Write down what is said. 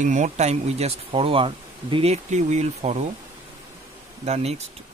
More time, we just forward directly, we will follow the next.